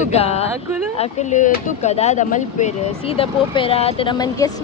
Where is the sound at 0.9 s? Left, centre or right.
Centre.